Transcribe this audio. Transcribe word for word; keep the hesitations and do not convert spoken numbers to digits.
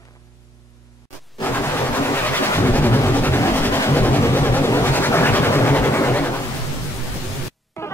(no speech)